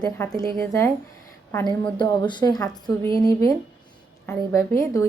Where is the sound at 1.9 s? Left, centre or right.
Centre.